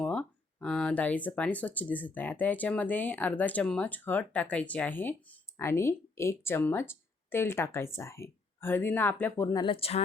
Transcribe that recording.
डाळीचं पाणी स्वच्छ दिसत आहे. आता याच्यामध्ये अर्धा चम्मच हळद टाकायची आहे आणि 1 चम्मच तेल टाकायचं आहे. हळदीनं आपल्या पुरणाला छान.